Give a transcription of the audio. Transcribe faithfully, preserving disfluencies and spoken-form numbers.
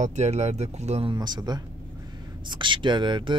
Rahat yerlerde kullanılmasa da sıkışık yerlerde.